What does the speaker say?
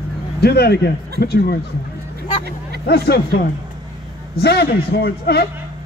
Do that again. Put your horns down. That's so fun. Zombies, horns up.